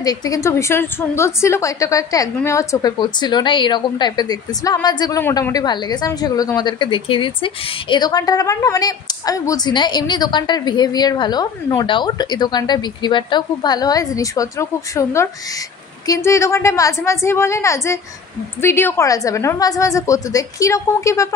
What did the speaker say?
দেখতে কিন্তু ভীষণ সুন্দর ছিল, কয়েকটা কয়েকটা একদমই আমার চোখে পড়ছিল না, এরকম টাইপের দেখতে ছিল। আমার যেগুলো মোটামুটি ভালো লেগেছে আমি সেগুলো তোমাদেরকে দেখিয়ে দিচ্ছি। এই দোকানটার আবার না মানে আমি বুঝি না, এমনি দোকানটার বিহেভিয়ার ভালো, নো ডাউট, এই দোকানটার বিক্রি বাট্টাও খুব ভালো হয়, জিনিসপত্রও খুব সুন্দর, কিন্তু এই দোকানটায় মাঝে মাঝেই বলে না যে ভিডিও করা যাবে না, মাঝে মাঝে করতে দেয়, কীরকম কী ব্যাপার।